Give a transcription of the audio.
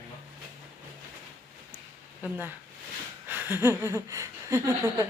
Ano na.